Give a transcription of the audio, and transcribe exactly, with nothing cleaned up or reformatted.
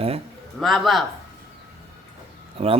হ্যাঁ। মা বাপ। আমরা।